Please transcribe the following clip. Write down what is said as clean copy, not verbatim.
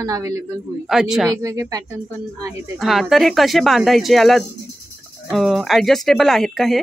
पण अवेलेबल होईल आणि वेगवेगळे पॅटर्न पण आहे. तर हे कसे बांधायचे याला? ॲडजस्टेबल आहेत का हे?